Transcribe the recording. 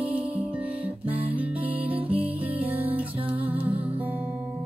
말길은 이어져.